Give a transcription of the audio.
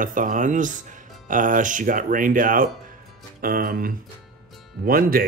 Marathons. She got rained out one day.